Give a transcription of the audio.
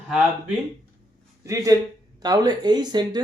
Have been written. তাহলে এই sentence.